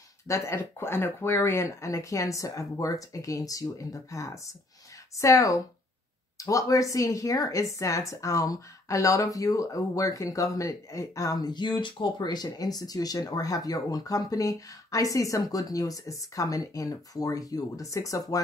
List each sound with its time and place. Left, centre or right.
0.3 s speech: left